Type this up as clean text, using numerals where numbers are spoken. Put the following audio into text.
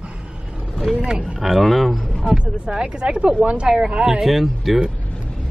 What do you think? I don't know. Off to the side? Because I could put one tire high. You can do it.